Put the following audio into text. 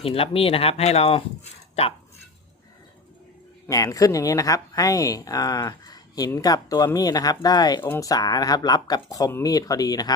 หินลับมีดนะครับ ให้เราจับ แหงนขึ้นอย่างนี้นะครับ ให้ หินกับตัวมีดนะครับ ได้องศานะครับ รับกับคมมีดพอดีนะครับ